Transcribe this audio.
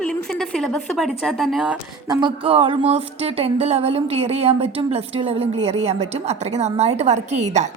പ്രിലിംസിന്റെ syllabus പഠിച്ചാൽ തന്നെ നമുക്ക് ഓൾമോസ്റ്റ് 10th ലെവലും ക്ലിയർ ചെയ്യാൻ പറ്റും, +2 ലെവലും ക്ലിയർ ചെയ്യാൻ പറ്റും, അത്രയ്ക്ക് നന്നായിട്ട് വർക്ക് ചെയ്താൽ.